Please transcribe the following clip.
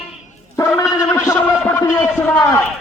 9 నిమిషంలో పూర్తి చేస్తున్నాయి.